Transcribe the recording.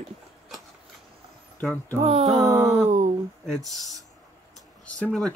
Dun, dun, dun. It's similar.